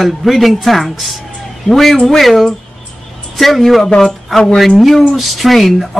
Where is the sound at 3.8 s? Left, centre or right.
Centre.